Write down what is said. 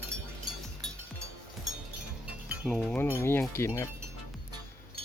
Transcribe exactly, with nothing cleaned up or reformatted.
หนูมันมียังกินครับ